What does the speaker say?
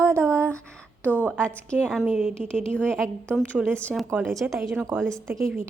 খাওয়া দাওয়া। তো আজকে আমি রেডি টেডি হয়ে একদম চলে এসেছিলাম কলেজে, তাই জন্য কলেজ থেকেই ভিডিও।